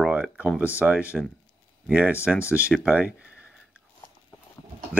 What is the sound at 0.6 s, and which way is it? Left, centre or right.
Speech, right.